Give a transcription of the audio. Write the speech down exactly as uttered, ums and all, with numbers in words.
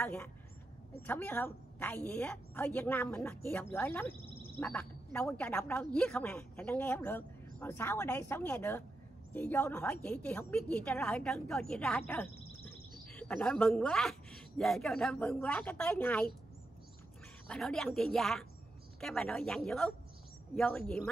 Sao biết không? Tại vì á, ở Việt Nam mình chị học giỏi lắm mà bà đâu có cho đọc đâu, viết không à, thì nó nghe không được. Còn Sáu ở đây Sáu nghe được. Chị vô nó hỏi chị, chị không biết gì trả lời hết trơn, cho chị ra hết trơn. Bà nói mừng quá, về cái bà nói mừng quá, cái tới ngày bà nói đi ăn tiền già, cái bà nói dặn dưỡng út vô gì.